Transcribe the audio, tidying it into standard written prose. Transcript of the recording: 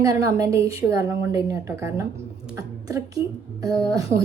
കാരണം അമ്മേന്റെ ഇഷ്യൂ കാരണം കൊണ്ട് തന്നെ കേട്ടോ. കാരണം അത്രയ്ക്ക്.